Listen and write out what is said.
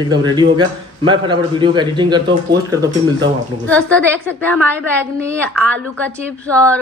एकदम रेडी हो गया। मैं फटाफट वीडियो का एडिटिंग करता हूँ, पोस्ट करता हूँ, फिर मिलता हूँ आप लोगों से। दोस्तों देख सकते हैं हमारी बैगनी आलू का चिप्स और।